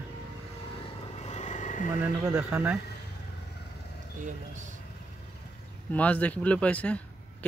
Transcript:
মানে এনেকুৱা দেখা নাই। মাছ দেখিবলৈ পাইছে।